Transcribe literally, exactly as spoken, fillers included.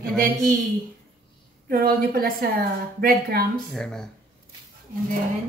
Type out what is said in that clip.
And then, i-roll nyo pala sa breadcrumbs. Yan na. And then,